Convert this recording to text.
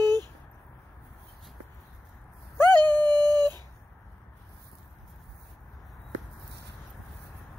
Buddy!